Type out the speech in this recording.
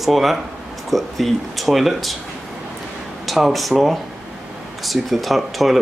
Before that, we've got the toilet, tiled floor. You can see the toilet.